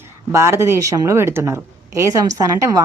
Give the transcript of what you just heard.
భారతదేశంలో పెడుతున్నారు. ఏ సంస్థ అంటే?